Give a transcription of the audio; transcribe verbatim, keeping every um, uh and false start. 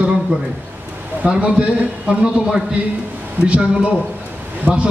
করে। তার মধ্যে অন্যতম একটি বিষয় হলো বাস।